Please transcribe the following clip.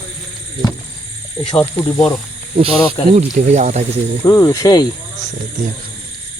এই সরপুটি বড় বড় আকারে। পুরিতে ভাই আধা কেজি। সেই। দেখ।